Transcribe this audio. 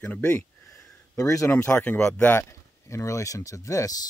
Going to be. The reason I'm talking about that in relation to this.